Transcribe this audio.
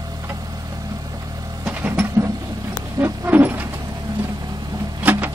(no speech)